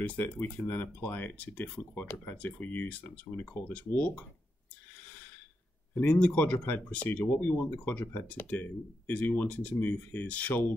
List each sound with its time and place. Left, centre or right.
0.0 s speech: left
5.9 s speech: centre